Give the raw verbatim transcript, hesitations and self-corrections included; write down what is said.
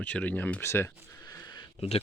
Очереднями все. Тут.